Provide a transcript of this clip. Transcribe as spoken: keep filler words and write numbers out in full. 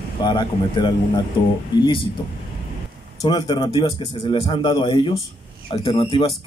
Para cometer algún acto ilícito. Son alternativas que se les han dado a ellos, alternativas que